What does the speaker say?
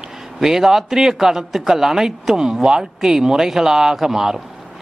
வேதாத்திரிய கருத்துக்கள் அனைத்தும் வாழ்க்கை முறைகளாக மாறும்.